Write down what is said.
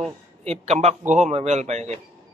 If come back, go home, I will buy again.